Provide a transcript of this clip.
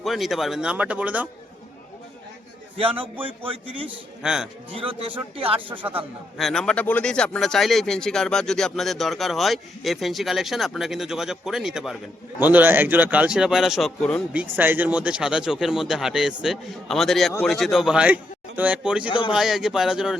করে নিতে পারবেন। নাম্বারটা বলে দাও। 9635 063 857। হ্যাঁ, নাম্বারটা বলে দিয়েছি। আপনারা চাইলে এই ফেন্সি কারবার যদি আপনাদের দরকার হয়, এই ফেন্সি কালেকশন আপনারা কিন্তু যোগাযোগ করে নিতে পারবেন। বন্ধুরা, একজোড়া কালশিরা পায়রা শখ করুন, বিগ সাইজের মধ্যে, সাদা চোখের মধ্যে হাটে এসছে আমাদের এক পরিচিত ভাই। তো এক পরিচিত ভাই আজকে পায়রা জোড়া।